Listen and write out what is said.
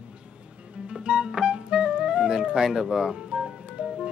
And then kind of a